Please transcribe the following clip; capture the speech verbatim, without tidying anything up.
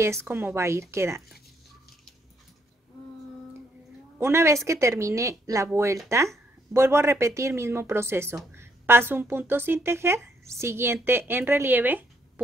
Es como va a ir quedando. Una vez que termine la vuelta, vuelvo a repetir mismo proceso. Paso un punto sin tejer, siguiente en relieve,